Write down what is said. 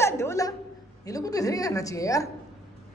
डोला, ये लोग को तो इधर ही रहना चाहिए यार।